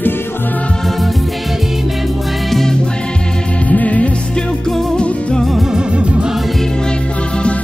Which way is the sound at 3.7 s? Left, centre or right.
Left.